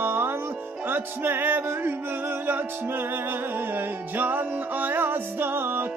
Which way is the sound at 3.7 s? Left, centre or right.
Right.